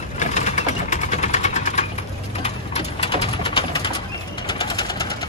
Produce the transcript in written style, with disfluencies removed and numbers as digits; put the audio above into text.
(no speech)